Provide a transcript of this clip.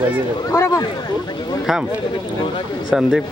हम संदीप।